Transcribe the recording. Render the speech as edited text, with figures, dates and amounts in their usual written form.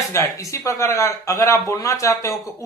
Guys, इसी प्रकार अगर आप बोलना चाहते हो कि।